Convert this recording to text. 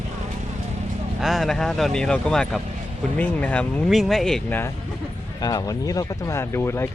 นะฮะตอนนี้เราก็มากับคุณมิ่งนะครับคุณมิ่งแม่เอกนะ วันนี้เราก็จะมาดูราย